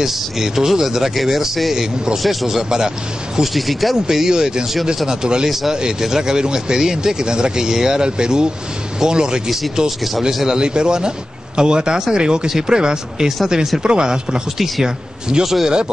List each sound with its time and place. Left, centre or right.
0.0 s speech: centre
3.5 s speech: centre
3.9 s speech: centre
9.8 s speech: centre
10.2 s a man's voice: centre